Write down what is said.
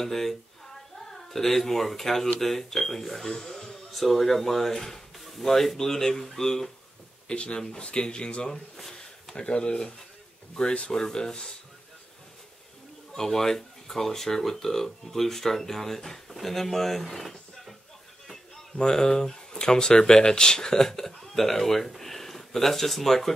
Sunday. Today's more of a casual day. Jacqueline got here. So I got my light blue, navy blue H&M skinny jeans on. I got a gray sweater vest, a white collar shirt with the blue stripe down it, and then my commissary badge that I wear. But that's just my quick.